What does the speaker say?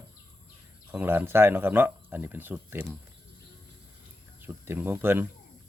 ของหลานชายเนาะครับเนาะอันนี้เป็นสูตรเต็ม สูตรเต็มของเพิ่น